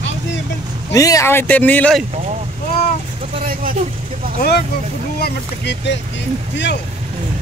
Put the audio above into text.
นี่เอาให้เต็มนี้เลย เออ คุณรู้ว่ามันจะกี่เตะกี่เที่ยว